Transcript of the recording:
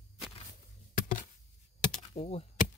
โอ้ย